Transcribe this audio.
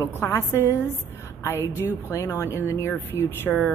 Classes. I do plan on in the near future.